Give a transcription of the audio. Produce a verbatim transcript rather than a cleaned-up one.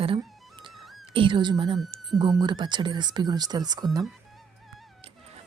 ఈరోజు మనం గోంగూర పచ్చడి రెసిపీ గురించి తెలుసుకుందాం.